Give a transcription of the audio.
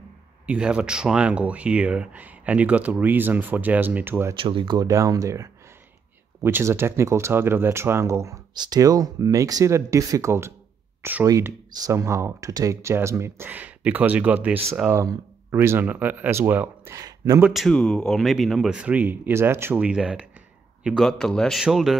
You have a triangle here, and you got the reason for Jasmy to actually go down there, which is a technical target of that triangle. Still makes it a difficult trade somehow to take Jasmy because you got this reason as well. Number two, or maybe number three, is actually that you got the left shoulder.